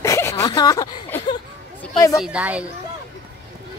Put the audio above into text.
Si Casey dahil.